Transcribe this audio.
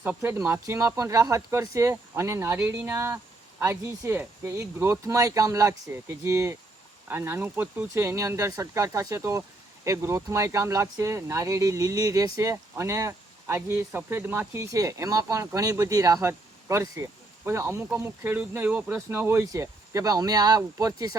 સફેદ માખીમાં પણ રાહત કરશે અને નારેળીના આ જે છે કે એ ગ્રોથમાંય કામ લાગશે, કે જે આ નાનું પત્તું છે એની અંદર છંટકાવ થશે તો એ ગ્રોથમાંય કામ લાગશે, નારેળી લીલી રહેશે અને આ જે સફેદ માખી છે એમાં પણ ઘણી બધી રાહત કરશે. પછી અમુક અમુક ખેડૂતનો એવો પ્રશ્ન હોય છે કે ભાઈ, અમે આ ઉપરથી